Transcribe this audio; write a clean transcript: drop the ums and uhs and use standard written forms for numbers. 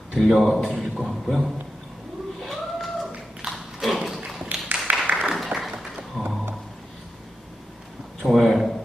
들려드릴 것 같고요. 정말.